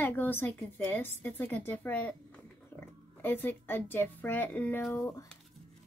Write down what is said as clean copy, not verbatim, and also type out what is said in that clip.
It goes like this. It's like a different note.